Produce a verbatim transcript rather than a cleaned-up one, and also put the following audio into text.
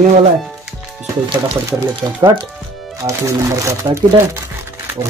वाला है, इसको फटाफट कर लेते हैं कट। आखिरी नंबर का पैकेट है और।